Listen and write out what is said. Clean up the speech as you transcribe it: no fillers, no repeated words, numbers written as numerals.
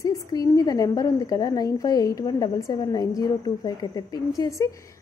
Screen మీద number ఉంది కదా, 9581779025 అయితే పింగ్ చేసి.